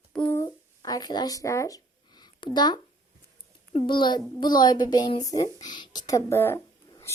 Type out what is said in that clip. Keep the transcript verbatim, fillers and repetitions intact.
Bu arkadaşlar, bu da Buloy bebeğimizin kitabı.